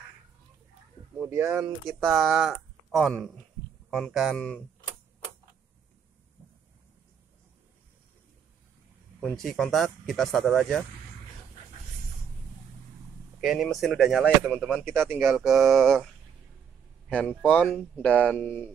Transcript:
Kemudian kita on kan kunci kontak, kita starter aja. Oke, ini mesin udah nyala ya teman-teman. Kita tinggal ke handphone dan